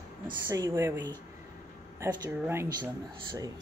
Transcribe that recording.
Let's see where we have to arrange them. Let's see.